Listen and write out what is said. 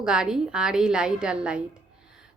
গাড়ি আর এই লাইট আর লাইট।